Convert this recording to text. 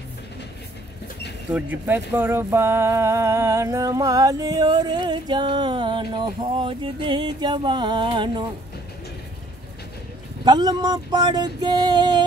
तुझ पे कुर्बान माल और जान, फौज दे जवानों, कलमा पढ़ के।